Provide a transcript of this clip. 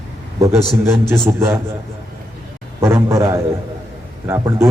भगतसिंगांची सुद्धा परंपरा आहे. तर आपण दोन.